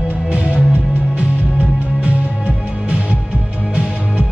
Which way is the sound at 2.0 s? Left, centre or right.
Right.